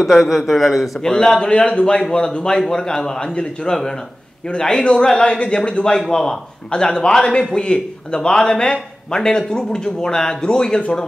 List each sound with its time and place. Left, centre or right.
0.0 s a man's voice: centre
1.0 s a man's voice: centre